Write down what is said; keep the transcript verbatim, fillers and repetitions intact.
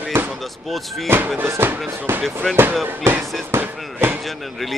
Place on the sports field when the students from different uh, places, different region and religion.